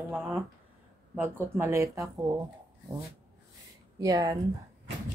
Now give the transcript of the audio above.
Mga bag ko't maleta ko. Oh. Yan.